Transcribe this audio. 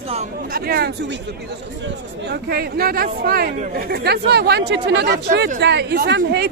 Yeah. 2 weeks, please. Okay, no, that's fine. That's why I want you to know the truth that Islam hates.